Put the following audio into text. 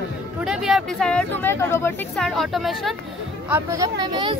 Today we have decided to make a robotics and automation. Our project name is